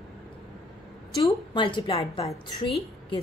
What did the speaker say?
2 multiplied by 3 gives